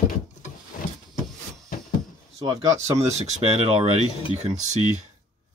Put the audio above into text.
So I've got some of this expanded already. You can see.